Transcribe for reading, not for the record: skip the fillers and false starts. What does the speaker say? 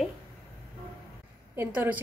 ఎంతో రుచి.